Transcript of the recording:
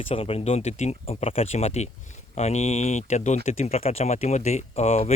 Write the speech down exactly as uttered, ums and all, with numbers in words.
साधारणपणे दोन ते तीन प्रकारची माती आणि त्या दोन ते तीन प्रकारच्या मातीमध्ये.